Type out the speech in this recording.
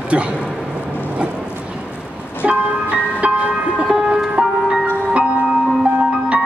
では。